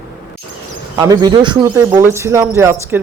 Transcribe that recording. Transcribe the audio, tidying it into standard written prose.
আমি ভিডিও শুরুতেই বলেছিলাম যে আজকের